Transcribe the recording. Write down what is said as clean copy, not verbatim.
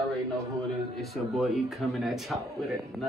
Already know who it is. It's your boy E coming at y'all with another.